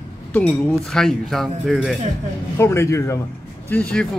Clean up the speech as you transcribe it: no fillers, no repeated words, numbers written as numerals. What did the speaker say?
动如参与商，对不对？后面那句是什么？今夕复。